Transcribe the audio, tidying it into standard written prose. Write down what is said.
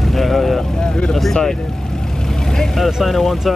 Yeah, hell yeah. Dude, That's tight. I had to sign it one time.